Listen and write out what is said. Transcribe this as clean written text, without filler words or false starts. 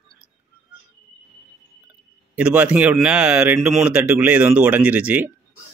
இது பார்த்திங்க அப்படின்னா 2-3 தட்டுக்குள்ளே இது வந்து உடஞ்சிருச்சு.